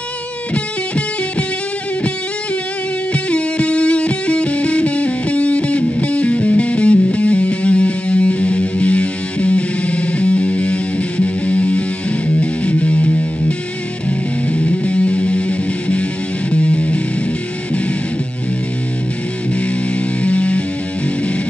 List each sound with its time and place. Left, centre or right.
3.1 s music: left
20.2 s music: left